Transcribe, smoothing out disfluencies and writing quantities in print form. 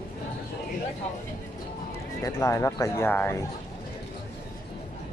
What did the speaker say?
Cái line rất là dài.